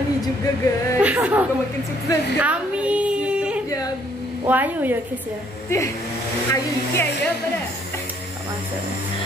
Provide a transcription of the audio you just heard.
Ini juga guys, semoga makin sukses guys. Amin. Wayu ya guys ya. Ayo iki ayo pada. Masuk.